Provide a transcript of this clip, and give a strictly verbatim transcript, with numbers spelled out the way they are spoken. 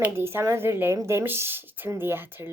Demediysem özür dilerim, demiştim diye hatırlıyorum.